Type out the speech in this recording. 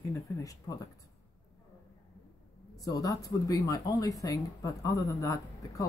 in the finished product. So that would be my only thing, but other than that, the